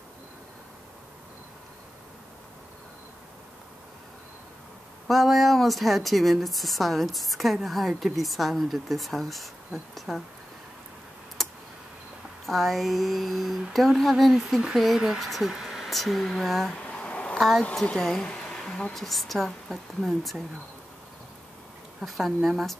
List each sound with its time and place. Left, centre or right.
5.0 s speech: centre
11.4 s clicking: centre
12.4 s speech: centre
16.8 s a sound: centre
17.4 s speech: centre
18.3 s a sound: centre
19.0 s speech: centre
22.0 s speech: centre